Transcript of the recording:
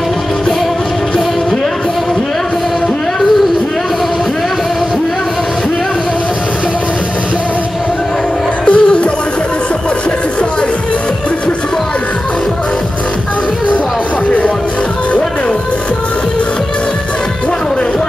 Yeah, yeah, yeah, yeah, yeah, yeah, yeah. I wanna get this up my chest size, for the twisted eyes. Wow, fuck it, one. 1-0. 1-0 then, 1.